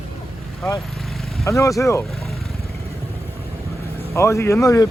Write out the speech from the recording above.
아, 안녕하세요. 아, 이게 옛날.